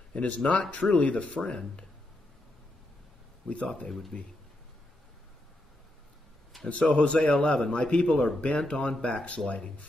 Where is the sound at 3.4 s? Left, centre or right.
Left.